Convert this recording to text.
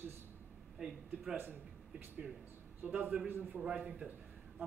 Is a depressing experience. So that's the reason for writing tests.